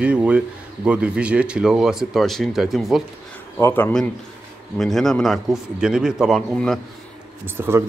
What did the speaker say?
وجهد ال VGH اللي هو 26 30 فولت، قاطع من هنا من على الكوف الجانبي. طبعا قمنا باستخراج.